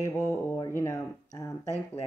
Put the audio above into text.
Or, you know, thankfully.